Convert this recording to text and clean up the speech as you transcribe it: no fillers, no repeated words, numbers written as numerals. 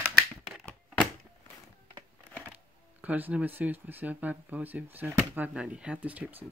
Card number 6 7 5 4 6 7 5 90. Have this tape since.